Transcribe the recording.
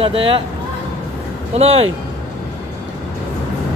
Daya. Tuloy.